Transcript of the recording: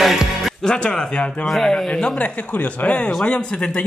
Nos ha hecho gracia el tema de el nombre es que es curioso, ¿eh? Wyam 71.